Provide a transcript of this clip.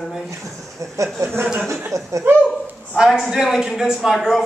Me. I accidentally convinced my girlfriend.